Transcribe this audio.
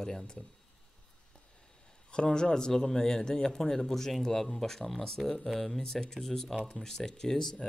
Variantı. Xronoloji ardıcıllığı müəyyən edən Yaponiyada burjua inqilabının başlanması 1868.